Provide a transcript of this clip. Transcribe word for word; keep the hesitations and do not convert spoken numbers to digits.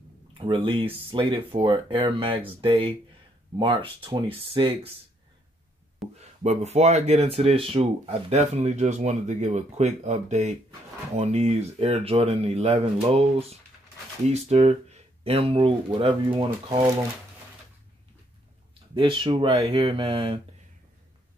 Release slated for Air Max Day, March twenty-sixth. But before I get into this shoe, I definitely just wanted to give a quick update on these Air Jordan eleven lows, Easter, Emerald, whatever you want to call them. This shoe right here, man,